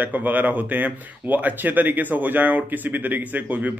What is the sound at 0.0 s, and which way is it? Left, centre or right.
Speech, right.